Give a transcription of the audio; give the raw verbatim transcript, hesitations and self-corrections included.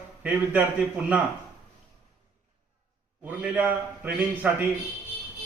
हे विद्यार्थी पुन्हा उरलेल्या ट्रेनिंगसाठी.